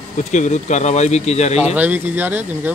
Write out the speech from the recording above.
कुछ के विरुद्ध कार्रवाई भी की जा रही है। कार्रवाई भी की जा रही है जिनके।